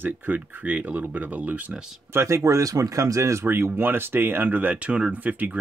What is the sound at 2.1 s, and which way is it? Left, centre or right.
Speech, right.